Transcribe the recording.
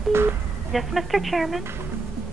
Yes, Mr. Chairman.